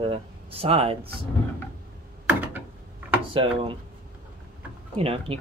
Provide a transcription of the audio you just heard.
The sides. So, you know, you